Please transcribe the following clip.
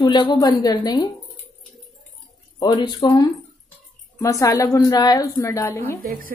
चूल्हे को बंद कर देंगे और इसको हम मसाला भुन रहा है उसमें डालेंगे।